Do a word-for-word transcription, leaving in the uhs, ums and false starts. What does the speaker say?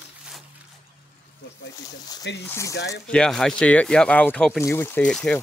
Hey, do you see the guy up there? Yeah, I see it. Yep, I was hoping you would see it too.